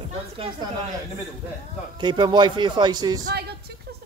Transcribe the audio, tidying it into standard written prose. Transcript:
Go stand over there in the middle there. Go. Keep them away from your faces. Kai, you're too close.